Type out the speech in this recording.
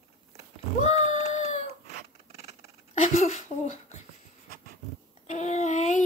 Wow! I'm full.